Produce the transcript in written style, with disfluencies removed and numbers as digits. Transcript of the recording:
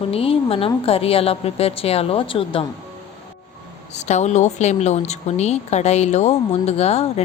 మనం కర్రీ ఎలా ప్రిపేర్ చేయాలో చూద్దాం. స్టవ్లో ఫ్లేమ్లో ఉంచుకుని కడాయిలో ముందుగా